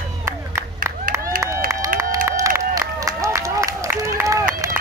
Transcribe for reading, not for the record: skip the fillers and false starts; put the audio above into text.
Kom så, Cecilie!